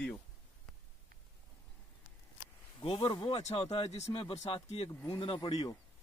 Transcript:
गोबर वो अच्छा होता है जिसमें बरसात की एक बूंद ना पड़ी हो।